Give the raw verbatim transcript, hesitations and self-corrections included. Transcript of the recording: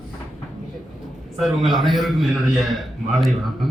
Sir, உங்கள் அனைவருக்கும் என்னுடைய மாலை வணக்கம்.